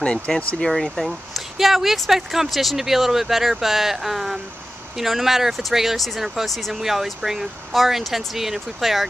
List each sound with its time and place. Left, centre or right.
0.0 s speech: centre
0.6 s speech: centre